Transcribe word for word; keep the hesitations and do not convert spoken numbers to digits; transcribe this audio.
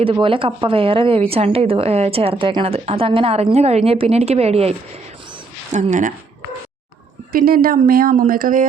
ഇതുപോലെ കപ്പ വേറെ വേവിച്ചാണ്ട് ഇത് ചേർത്തേക്കണത്. അതങ്ങനെ അറിഞ്ഞു കഴിഞ്ഞ് പിന്നെ എനിക്ക് പേടിയായി. അങ്ങനെ പിന്നെ എന്റെ അമ്മയും അമ്മൂമ്മയൊക്കെ വേറെ.